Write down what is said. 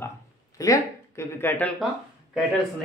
Clear? क्योंकि kettles.